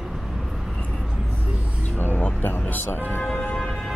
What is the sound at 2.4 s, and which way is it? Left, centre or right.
Music, left.